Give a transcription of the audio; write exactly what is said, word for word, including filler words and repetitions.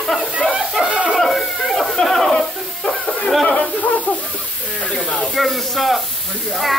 It doesn't stop.